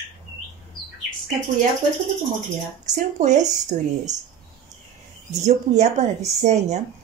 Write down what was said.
Τα πουλιά που έρχονται από μακριά ξέρουν πολλές ιστορίες. Δυο πουλιά παραδεισένια.